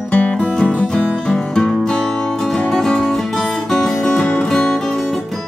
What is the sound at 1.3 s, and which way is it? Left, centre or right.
Music, centre.